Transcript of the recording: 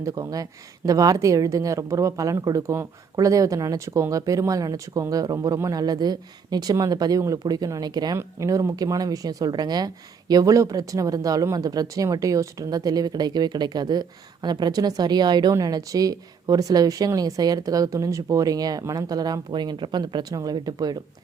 இருந்துக்கோங்க. இந்த வார்த்தையை எழுதுங்க, ரொம்ப ரொம்ப பலன் கொடுக்கும். குலதெய்வத்தை நினச்சிக்கோங்க, பெருமாள் நினச்சிக்கோங்க, ரொம்ப ரொம்ப நல்லது. நிச்சயமாக அந்த பதிவு உங்களுக்கு பிடிக்கும்னு நினைக்கிறேன். இன்னொரு முக்கியமான விஷயம் சொல்கிறேங்க. எவ்வளோ பிரச்சனை இருந்தாலும் அந்த பிரச்சனையை மட்டும் யோசிச்சுட்டு இருந்தால் தெளிவு கிடைக்கவே கிடைக்காது. அந்த பிரச்சனை சரியாயிடும்னு நினச்சி ஒரு சில விஷயங்கள் நீங்கள் செய்யறதுக்காக துணிஞ்சு போகிறீங்க, மனம் தளராமல் போகிறீங்கன்றப்ப அந்த பிரச்சனை உங்களை விட்டு போயிடும்.